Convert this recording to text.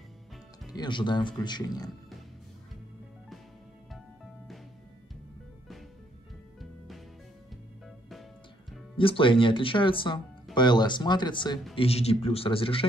И ожидаем включения. Дисплеи не отличаются, PLS матрицы, HD плюс разрешение.